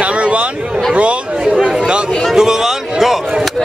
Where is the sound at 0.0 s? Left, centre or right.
Right.